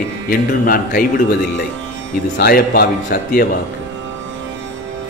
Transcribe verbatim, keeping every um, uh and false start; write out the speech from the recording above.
என்றும் நான் கைவிடுவதில்லை. இது சாய்பாபாவின் சத்திய வாக்கு.